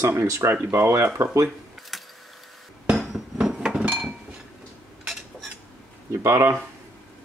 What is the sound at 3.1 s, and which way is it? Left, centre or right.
Hammer, centre.